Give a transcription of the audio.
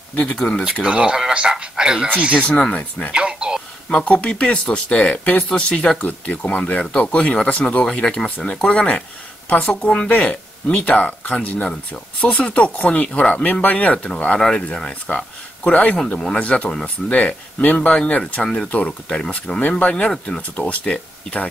出てくるんですけども、食べました。ありがとうございます。一時停止にならないですね。 4個。まあ、コピーペーストして、ペーストして開くっていうコマンドをやると、こういうふうに私の動画開きますよね。これがね、パソコンで見た感じになるんですよ。そうすると、ここに、ほら、メンバーになるっていうのが現れるじゃないですか。これ iPhone でも同じだと思いますんで、メンバーになるチャンネル登録ってありますけど、メンバーになるっていうのをちょっと押していただ